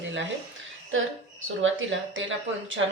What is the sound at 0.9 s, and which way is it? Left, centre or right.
A woman's voice, right.